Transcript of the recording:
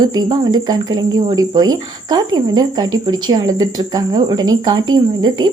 தீபா வந்து கண் கலங்கி ஓடி போய் கார்த்தியை வந்து கட்டி பிடிச்சி அழுதுட்டு இருக்காங்க. உடனே கார்த்தியும் வந்து